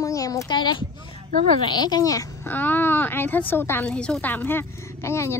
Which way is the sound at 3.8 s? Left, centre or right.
Centre.